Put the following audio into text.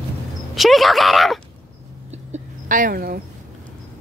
Should we go get him? I don't know.